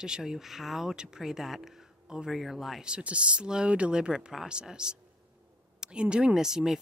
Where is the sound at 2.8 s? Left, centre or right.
Right.